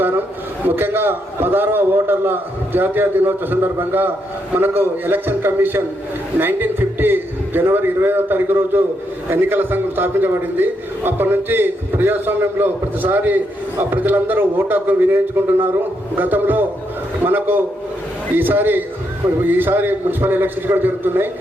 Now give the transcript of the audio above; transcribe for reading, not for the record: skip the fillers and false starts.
నమస్కారం. ముఖ్యంగా 16వ ఓటర్ల జాతీయ దినోత్సవ సందర్భంగా మనకు ఎలక్షన్ కమిషన్ 1950 జనవరి 20వ తారీఖు రోజు ఎన్నికల సంఘం స్థాపించబడింది. అప్పటి నుంచి ప్రజాస్వామ్యంలో ప్రతిసారి ఆ ప్రజలందరూ ఓటు హక్కు వినియోగించుకుంటున్నారు. గతంలో మనకు ఈసారి మున్సిపల్ ఎలక్షన్స్ కూడా జరుగుతున్నాయి.